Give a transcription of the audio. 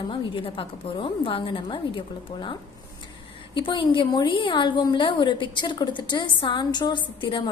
நம்ம வீடியோல பார்க்க போறோம். வாங்க நம்ம வீடியோக்குள்ள போகலாம். இப்போ இங்கே மொழியை ஆள்வோம்ல ஒரு பிக்சர் கொடுத்துட்டு சான்றோர் சித்திரம்.